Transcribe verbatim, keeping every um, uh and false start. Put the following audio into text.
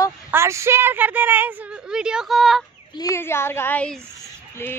और शेयर कर देना इस वीडियो को प्लीज यार गाइस, प्लीज।